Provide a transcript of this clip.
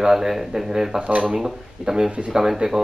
Rival del Jerez el pasado domingo y también físicamente.